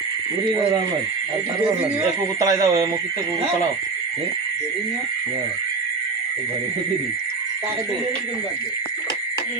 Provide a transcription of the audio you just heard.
উড়ি না রহমান আর পারবো না। কুকুর তালাই দাও, মুখিতে কুকুর তালাও। হ্যাঁ, ঘরে দিবি।